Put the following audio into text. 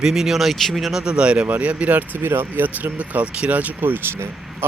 1 milyona 2 milyona da daire var ya. 1+1 al, yatırımlık al, kiracı koy içine.